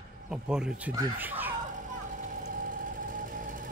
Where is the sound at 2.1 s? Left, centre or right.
Right.